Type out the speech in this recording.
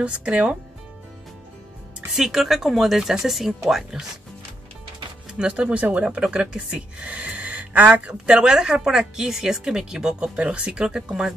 Creo. Sí, creo que como desde hace 5 años. No estoy muy segura, pero creo que sí. Ah, te lo voy a dejar por aquí si es que me equivoco, pero sí creo que como